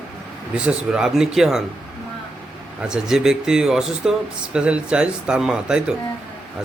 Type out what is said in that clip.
বিশেষ করে আপনি কে হন? মা। আচ্ছা, যে ব্যক্তি অসুস্থ, স্পেশাল চাইল্ড, তার মা, তাই তো? হ্যাঁ।